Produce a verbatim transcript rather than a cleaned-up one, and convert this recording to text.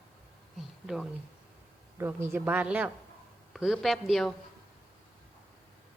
นี่ดอกนี้ ดอกนี้จะบานแล้ว เผลอแป๊บเดียว